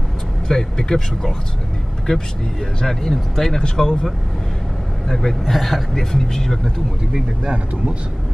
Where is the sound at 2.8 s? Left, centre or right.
Centre.